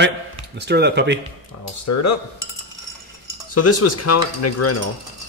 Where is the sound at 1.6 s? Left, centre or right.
Left.